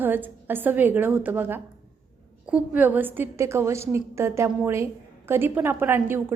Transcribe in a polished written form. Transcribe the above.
असं वेगळं होतं बघा. खूप व्यवस्थित ते कवच निघतं, त्यामुळे कधी पण आपण अंडी उकडत.